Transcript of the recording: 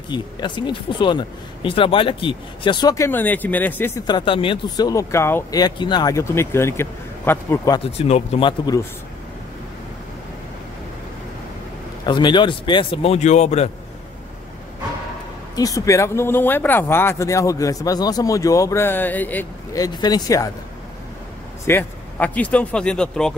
Aqui. É assim que a gente funciona. A gente trabalha aqui. Se a sua caminhonete merece esse tratamento, o seu local é aqui na Águia Automecânica 4x4 de Sinop, do Mato Grosso. As melhores peças, mão de obra insuperável. Não, não é bravata nem arrogância, mas a nossa mão de obra é diferenciada, certo? Aqui estamos fazendo a troca.